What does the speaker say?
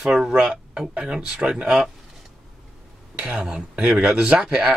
For oh, hang on, straighten it up. Come on, here we go. The Zapit